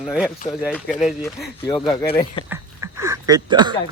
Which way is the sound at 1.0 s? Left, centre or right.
Centre.